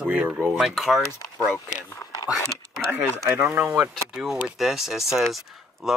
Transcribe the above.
We are going. My car is broken because I don't know what to do with this. It says low.